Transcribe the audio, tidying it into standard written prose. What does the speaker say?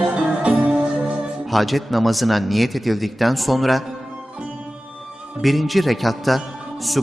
Hacet namazına niyet edildikten sonra birinci rekatta.